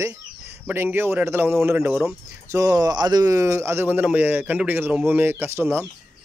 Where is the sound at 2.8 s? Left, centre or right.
Right.